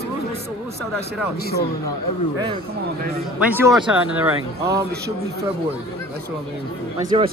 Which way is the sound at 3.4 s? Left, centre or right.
Centre.